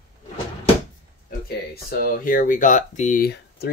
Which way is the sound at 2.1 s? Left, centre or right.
Left.